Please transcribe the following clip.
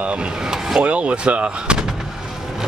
Oil with